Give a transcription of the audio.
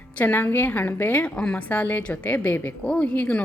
ಚೆನ್ನಾಗಿ ಅಣಬೆ ಮಸಾಲೆ ಜೊತೆ ಬೇಯಬೇಕು. ಈಗ.